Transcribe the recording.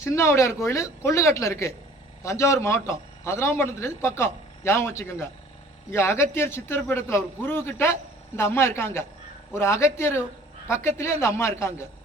சின்ன ஆவுடையார் கோயில் கொள்ளுக்காட்டில் இருக்குது, தஞ்சாவூர் மாவட்டம் அதிராம்பட்டினத்துலேருந்து பக்கம், ஞாபகம் வச்சுக்கோங்க. இங்கே அகத்தியர் சித்திரப்பீடத்தில் ஒரு குருவுக்கிட்ட இந்த அம்மா இருக்காங்க. ஒரு அகத்தியர் பக்கத்துலேயே அந்த அம்மா இருக்காங்க.